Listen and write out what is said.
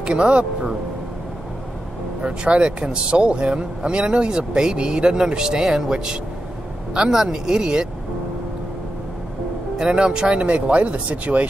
Him up or try to console him. I mean, I know he's a baby. He doesn't understand, which I'm not an idiot. And I know I'm trying to make light of the situation.